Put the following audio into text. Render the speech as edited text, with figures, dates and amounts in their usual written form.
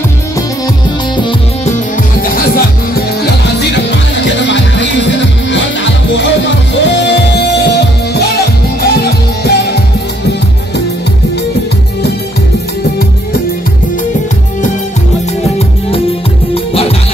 حاج حسن، يلا عايزينك معانا كده مع العريس. ورد على أبو عمر فوق. ورد على.